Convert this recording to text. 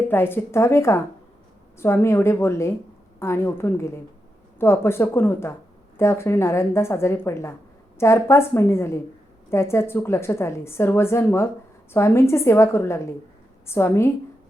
प्रायश्चित्त हवे का? स्वामी एवढे बोलले आणि उठून गेले. तो अपशकून होता. त्या क्षणी नारायणदास आजारी पडला. 4-5 महिने झाले. त्याच्या चूक लक्षात आली. सर्वजण मग स्वामींची सेवा करू लागले. स्वामी.